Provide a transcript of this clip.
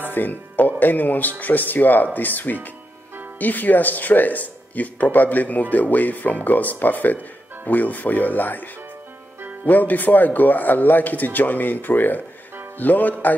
Nothing or anyone stress you out this week. If you are stressed, you've probably moved away from God's perfect will for your life. Well, before I go, I'd like you to join me in prayer. Lord, I